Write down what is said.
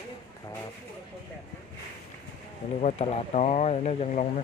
ครับ เรียกว่าตลาดน้อยนี่ยังลงไม่